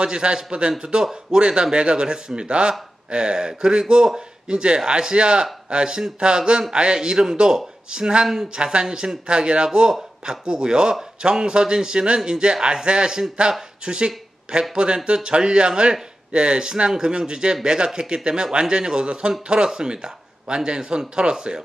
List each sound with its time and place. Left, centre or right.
0.0 s speech: right